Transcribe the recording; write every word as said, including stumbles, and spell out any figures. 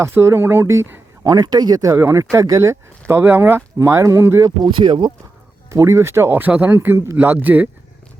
রাস্তা ধরে মোটামুটি অনেকটাই যেতে হবে, অনেকটা গেলে তবে আমরা মায়ের মন্দিরে পৌঁছে যাব। পরিবেশটা অসাধারণ কিন্তু লাগছে।